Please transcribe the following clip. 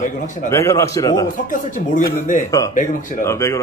맥은 확실하다. 맥은 확실하다. 뭐 섞였을지 모르겠는데 맥은 확실하다. 맥은.